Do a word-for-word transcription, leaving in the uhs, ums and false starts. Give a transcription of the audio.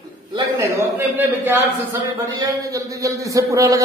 लगने दो अपने अपने विचार से सभी भरी जाएंगे, जल्दी जल्दी से पूरा लगा।